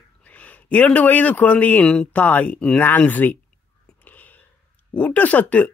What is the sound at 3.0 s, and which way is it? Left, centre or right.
Speech, left.